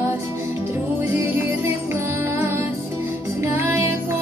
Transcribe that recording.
Друзі, рідний клас, знає.